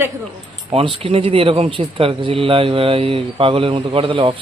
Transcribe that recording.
রেখে দেবো। অন স্ক্রিনে যদি এরকম চিৎকার চিল্লাই পাগলের মতো করে, তাহলে অফ।